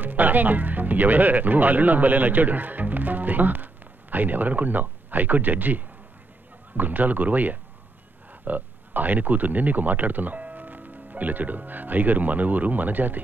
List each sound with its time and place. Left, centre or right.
0.0 s speech: right